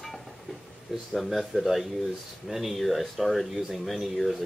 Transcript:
This is a method I used many years. I started using many years